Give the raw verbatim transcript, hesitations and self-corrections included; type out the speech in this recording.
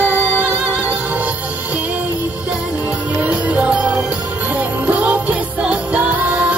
함께 있다는 이유로 행복했었던.